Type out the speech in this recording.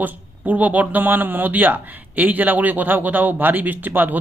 পূর্ব বর্ধমান, নদিয়া এই জেলাগুলি কোথাও কোথাও ভারী বৃষ্টিপাত।